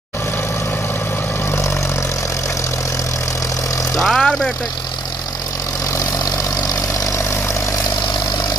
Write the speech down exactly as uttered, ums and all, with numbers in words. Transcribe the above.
चार बेटे।